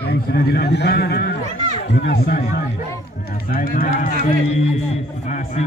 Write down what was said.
Yang sudah dilakukan Kunasai masih.